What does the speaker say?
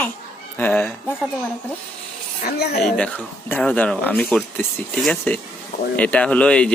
হ্যাঁ। দেখো তো বড় করে। এই দেখো, দাঁড়াও দাঁড়াও, আমি করতেছি, ঠিক আছে? এটা হলো এই যে।